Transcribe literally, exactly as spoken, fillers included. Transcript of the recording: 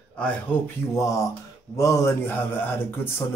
I hope you are well and you have had a good Sunday.